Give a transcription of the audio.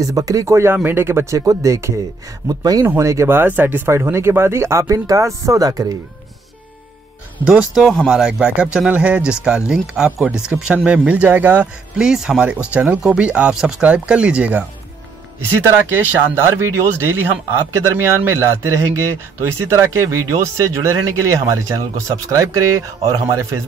इस बकरी को या मेंढे के बच्चे को देखें। मुतमईन होने के बाद, सेटिस्फाइड होने के बाद ही आप इनका सौदा करें। दोस्तों, हमारा एक बैकअप चैनल है जिसका लिंक आपको डिस्क्रिप्शन में मिल जाएगा। प्लीज़ हमारे उस चैनल को भी आप सब्सक्राइब कर लीजिएगा। इसी तरह के शानदार वीडियोस डेली हम आपके दरमियान में लाते रहेंगे, तो इसी तरह के वीडियोस से जुड़े रहने के लिए हमारे चैनल को सब्सक्राइब करें और हमारे फेसबुक।